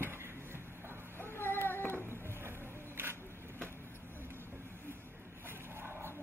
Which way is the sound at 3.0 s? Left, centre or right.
Right.